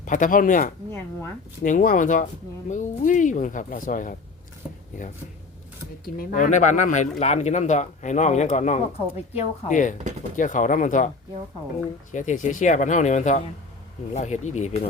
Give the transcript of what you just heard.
ผัดกะเพราเนื้อ เนี่ยหัว เนี่ยงัวมันเถอะ เนี่ย อุ้ยเบิ่งครับลาซอยครับนี่ครับ ไปกินในบ้าน โอ้ในบ้านน้ำให้หลานกินน้ำเถอะให้น้องยังก่อนน้อง พวกเขาไปเกี่ยวเขา เตี้ยเกี่ยวเขาน้ำมันเถอะ เกี่ยวเขา เชียเทเชียเชียบ้านเฮานี่มันเถอะ เนี่ย เราเฮ็ดอีดีพี่น้อง